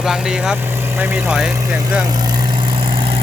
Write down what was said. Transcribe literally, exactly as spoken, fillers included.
กำลังดีครับ ไม่มีถอยเสียงเครื่อง